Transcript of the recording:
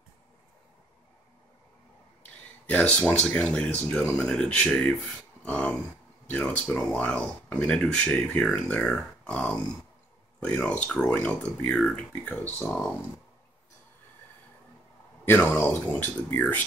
Yes, once again, ladies and gentlemen, I did shave. You know, it's been a while. I mean, I do shave here and there. But, you know, I was growing out the beard because, you know, when I was going to the beer